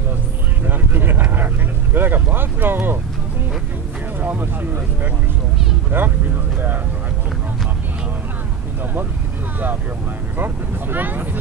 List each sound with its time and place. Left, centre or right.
0.7 s vehicle: right
2.0 s speech: right
4.2 s speech: right
5.9 s speech: right
10.3 s speech: right